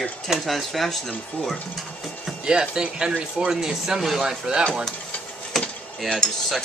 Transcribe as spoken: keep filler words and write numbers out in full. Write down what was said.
Ten times faster than before. Yeah, thank Henry Ford in the assembly line for that one. Yeah, just sucks.